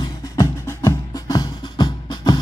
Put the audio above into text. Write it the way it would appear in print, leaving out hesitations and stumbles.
(no speech)